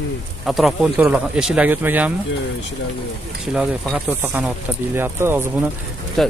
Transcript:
Atrof to'rala, eshiklarga o'tmaganmi? Yo'q, eshiklarga yo'q. Eshiklarga yo'q, faqat to'rtta qanotda deyilyapti. Hozir buni bitta.